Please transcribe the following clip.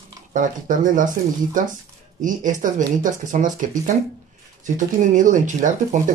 Para quitarle las semillitas y estas venitas que son las que pican. Si tú tienes miedo de enchilarte, ponte